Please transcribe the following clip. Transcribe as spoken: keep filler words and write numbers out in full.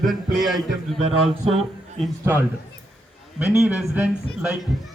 Children play items were also installed. Many residents like.